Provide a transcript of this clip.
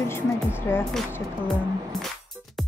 Görüşmek üzere. Hoşçakalın.